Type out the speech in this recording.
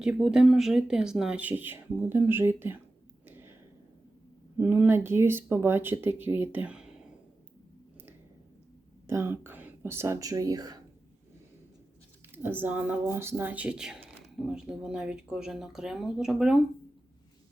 Будемо жити, значить, будемо жити. Ну, надіюсь побачити квіти. Так, посаджу їх заново, значить, можливо, навіть кожен окремо зроблю.